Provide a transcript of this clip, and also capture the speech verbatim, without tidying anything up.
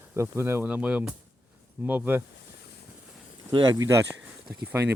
To wpłynęło na moją mowę. To jak widać, taki fajny.